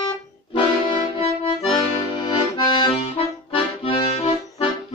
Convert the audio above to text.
(no speech)